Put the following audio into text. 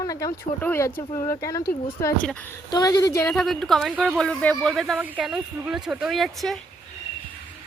না কেমন ছোটো হয়ে যাচ্ছে ফুলগুলো, কেন ঠিক বুঝতে পারছি না। তোমরা যদি জেনে থাকো একটু কমেন্ট করে বলবে তো আমাকে কেন এই ফুলগুলো ছোটো হয়ে যাচ্ছে।